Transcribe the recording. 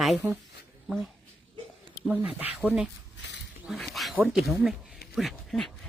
าย มึงหน้าตาคนเนี่ย มึงหน้าตาคนกินนมเนี่ย พู้นน่ะ พู้นน่ะ